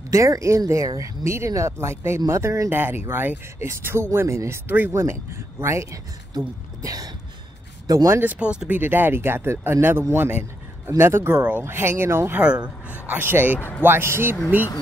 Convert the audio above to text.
They're in there meeting up like they mother and daddy, right? It's two women, it's three women, right? The one that's supposed to be the daddy got another woman, another girl hanging on her, Ashe, while she meeting.